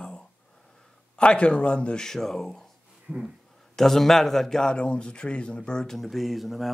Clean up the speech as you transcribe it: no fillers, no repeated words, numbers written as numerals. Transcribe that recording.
I can run this show. Doesn't matter that God owns the trees and the birds and the bees and the mountains.